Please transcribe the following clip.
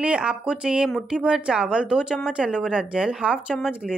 लिए आपको चाहिए मुट्ठी भर चावल, 2 चम्मच aloe vera gel, half चम्मच।